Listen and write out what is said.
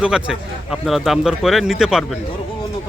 আছে, আপনারা দাম দর করে নিতে পারবেন।